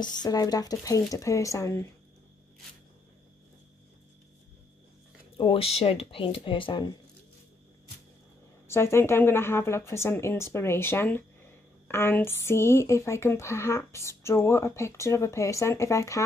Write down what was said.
That I would have to paint a person, or should paint a person. So I think I'm going to have a look for some inspiration and see if I can perhaps draw a picture of a person. If I